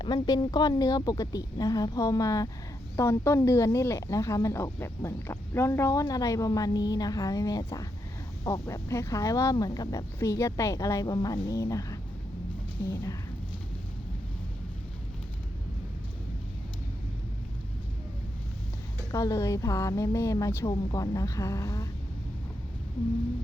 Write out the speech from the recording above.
มันเป็นก้อนเนื้อปกตินะคะ พอมาตอนต้นเดือนนี่แหละนะคะ มันออกแบบเหมือนกับร้อนๆอะไรประมาณนี้นะคะแม่ๆจ๋า ออกแบบคล้ายๆว่าเหมือนกับแบบฝีจะแตกอะไรประมาณนี้นะคะ นี่นะคะ ก็เลยพาแม่ๆมาชมก่อนนะคะ